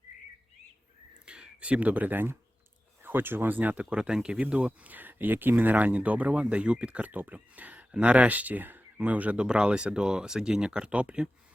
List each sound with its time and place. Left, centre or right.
1.2 s speech: right
3.8 s speech: centre